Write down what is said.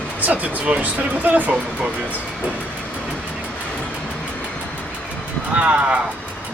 Co ty dzwonisz? Z którego telefonu, powiedz? A.